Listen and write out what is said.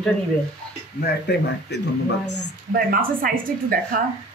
নিবে? না, একটাই মা, একটাই। ধন্যবাদ। ভাই, মাছের সাইজটা একটু দেখা।